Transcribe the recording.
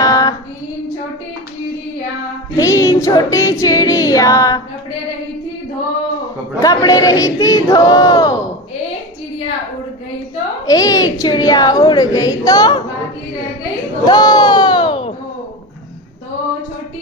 तीन छोटी चिड़िया। तीन छोटी चिड़िया। कपड़े रही थी धो। कपड़े रही थी धो। एक चिड़िया उड़ गई तो। एक चिड़िया उड़ गई तो। बाकी रह गई दो। दो। दो छोटी।